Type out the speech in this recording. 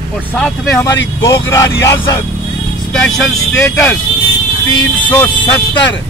और साथ में हमारी डोगरा रियासत, स्पेशल स्टेटस, 370।